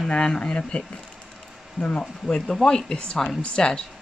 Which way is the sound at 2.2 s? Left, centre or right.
Centre.